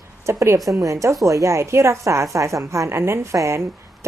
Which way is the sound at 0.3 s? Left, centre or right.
Right.